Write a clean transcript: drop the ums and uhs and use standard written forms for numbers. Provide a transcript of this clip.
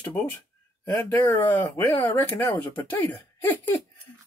Vegetables. That there, well, I reckon that was a potato.